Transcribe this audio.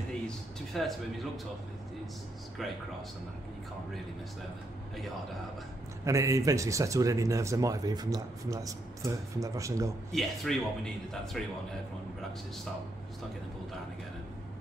He's, to be fair to him, he's looked up. It's a great cross, and you can't really miss them a yard out. And it eventually settled any nerves there might have been from that Rushden goal. Yeah, 3-1. We needed that 3-1. Everyone relaxes, start getting the ball down again, and.